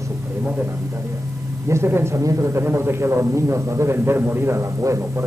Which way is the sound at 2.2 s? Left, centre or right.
Right.